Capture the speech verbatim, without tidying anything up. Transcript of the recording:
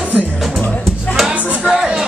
Anymore. This is great.